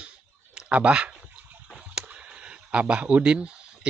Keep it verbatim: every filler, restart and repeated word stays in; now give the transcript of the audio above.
Abah, Abah Udin.